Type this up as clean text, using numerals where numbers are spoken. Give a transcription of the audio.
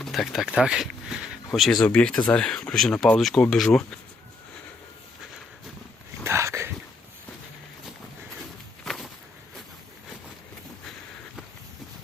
Так. Хочу я забігти, зараз включу на паузочку, обіжу. Так.